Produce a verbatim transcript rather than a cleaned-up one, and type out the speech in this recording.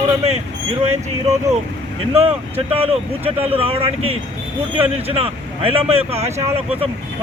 నిర్వహించి ఈరోజు ఎన్నో చట్టాలు, భూ చట్టాలు రావడానికి పూర్తిగా నిలిచిన ఐలమ్మ యొక్క ఆశయాల కోసం.